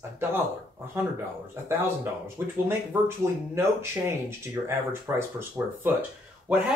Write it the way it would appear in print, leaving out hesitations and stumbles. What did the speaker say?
$1, $100, $1,000, which will make virtually no change to your average price per square foot. What